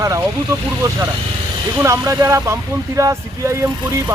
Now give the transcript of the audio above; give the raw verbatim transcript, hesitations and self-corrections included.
সাড়া, অভূতপূর্ব সাড়া। দেখুন, আমরা যারা বামপন্থীরা সিপিআইএম করি।